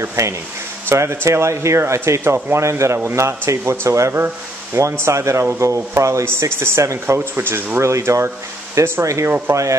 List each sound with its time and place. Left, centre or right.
0.0 s speech: right
0.9 s speech: right
1.8 s speech: right
5.6 s speech: right
7.3 s speech: right
7.8 s speech: right